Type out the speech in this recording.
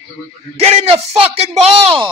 Get him the fucking ball!